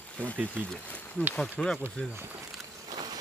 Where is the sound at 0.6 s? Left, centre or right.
Centre.